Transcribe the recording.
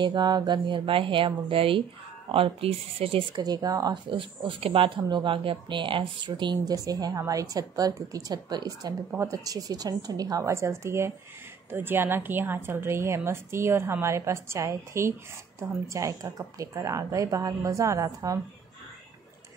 अगर near by है Amul dairy, और प्लीज़ इसे टेस्ट करिएगा। और फिर उसके बाद हम लोग आगे अपने एस रूटीन जैसे है हमारी छत पर, क्योंकि छत पर इस टाइम पे बहुत अच्छी सी ठंडी ठंडी हवा चलती है। तो जियाना की यहाँ चल रही है मस्ती, और हमारे पास चाय थी तो हम चाय का कप लेकर आ गए बाहर, मज़ा आ रहा था।